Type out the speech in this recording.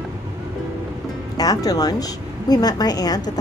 After lunch, we met my aunt at the